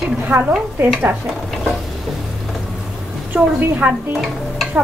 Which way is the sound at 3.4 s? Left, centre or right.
Right.